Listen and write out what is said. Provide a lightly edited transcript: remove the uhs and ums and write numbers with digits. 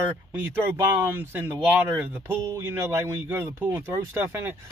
When you throw bombs in the water of the pool, you know, like when you go to the pool and throw stuff in it.